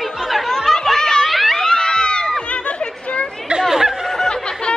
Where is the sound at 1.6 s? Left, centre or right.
Left.